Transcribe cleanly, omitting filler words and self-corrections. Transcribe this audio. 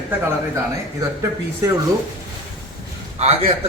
അടുത്ത കളർ ഇതാണ്. ഇതൊറ്റ പീസേ ഉള്ളൂ ആകെ.